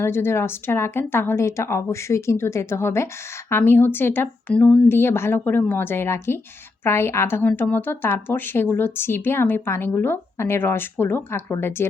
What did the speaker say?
যদি রসটা রাখেন তাহলে এটা অবশ্যই কিন্তু তেতো হবে। আমি হচ্ছে এটা নুন দিয়ে ভালো করে মজায় রাখি প্রায় আধা ঘন্টা মতো। তারপর সেগুলো চিবে আমি পানিগুলো মানে রসগুলো, কাঁকরোলের যে